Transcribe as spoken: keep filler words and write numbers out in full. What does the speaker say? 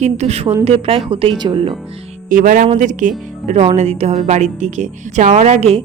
কিন্তু সন্ধে প্রায় হতেই চলল। এবার আমাদেরকে রওনা দিতে হবে বাড়ির দিকে। যাওয়ার আগে।